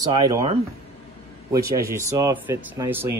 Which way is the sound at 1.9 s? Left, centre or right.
Centre.